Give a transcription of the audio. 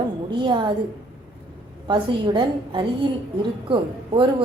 முடியாது. பசியுடன் அருகில் இருக்கும்.